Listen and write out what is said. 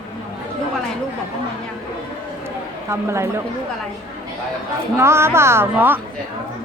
ลูกอะไรลูกบอกพ่อมนยัง ทำอะไรลูก คือลูกอะไร เงาะเปล่าเงาะ